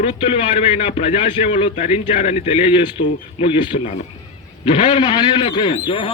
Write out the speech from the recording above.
వృత్తులు వారివైన ప్రజాసేవలో తరించారని తెలియజేస్తూ ముగిస్తున్నాను. జోహార్ మహనీయులకు.